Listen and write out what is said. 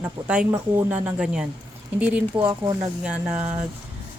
Na po tayong makuna ng ganyan. Hindi rin po ako nag